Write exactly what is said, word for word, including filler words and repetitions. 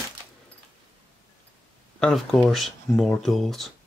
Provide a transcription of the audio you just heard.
And of course, more dolls.